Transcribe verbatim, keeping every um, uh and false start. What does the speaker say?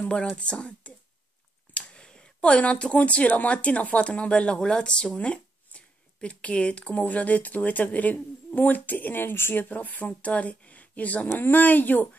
Imbarazzante. Poi un altro consiglio: la mattina fate una bella colazione, perché come ho già detto dovete avere molte energie per affrontare gli esami al meglio.